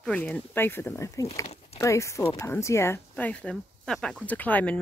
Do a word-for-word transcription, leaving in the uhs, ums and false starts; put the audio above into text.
Brilliant. Both of them, I think. Both four pounds. Yeah, both of them. That back one's a climbing.